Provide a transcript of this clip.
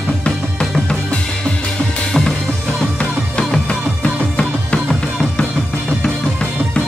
(no speech)